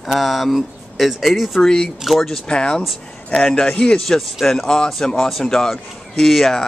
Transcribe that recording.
is 83 gorgeous pounds, and he is just an awesome, awesome dog. He